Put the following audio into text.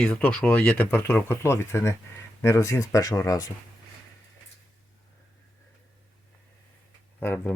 І за те, що є температура в котлові, це не розгін з першого разу. Зараз будемо.